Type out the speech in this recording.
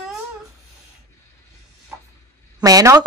Mẹ nói.